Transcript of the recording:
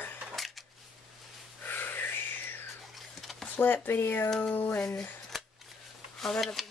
Flip video and all that other.